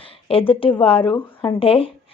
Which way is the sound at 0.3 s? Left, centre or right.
Left.